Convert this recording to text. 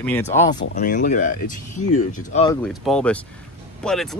I mean, it's awful. I mean, look at that. It's huge, it's ugly, it's bulbous, but it's